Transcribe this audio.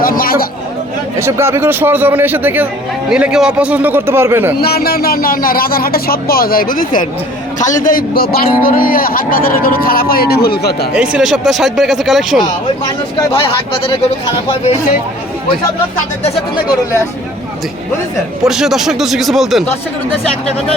এসব গাভিগুলো সরজমিনে এসে দেখে নিলে কেউ অপছন্দ করতে পারবে না। না না না না না, রাজারহাটে সব পাওয়া যায়, বুঝেছেন? খালি তো এই বাড়ির গরু হাট বাজারের গরু খারাপ হয়, এটি ভুল কথা। এই ছিল সপ্তাহে সাহিদ ভাইয়ের কাছে কালেকশন। ওই মানুষ কয় ভাই হাট বাজারের গরু খারাপ হয় বেশি, ওইসব লোক তাদের দেশে তো গরু নিয়ে আসে, বুঝেছেন? পরিশেষে দর্শক দর্শক কিছু বলতেন। দর্শকের উদ্দেশ্যে একটা কথা।